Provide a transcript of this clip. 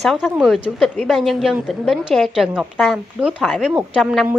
6 tháng 10, Chủ tịch Ủy ban Nhân dân tỉnh Bến Tre Trần Ngọc Tam đối thoại với 150.